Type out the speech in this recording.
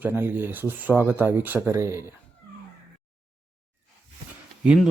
ಚಾನೆಲ್ಗೆ ಸುಸ್ವಾಗತ ವೀಕ್ಷಕರೇ. ಇಂದು.